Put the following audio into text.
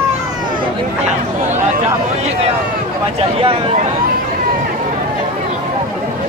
Wajahmu ini kayak wajah dia.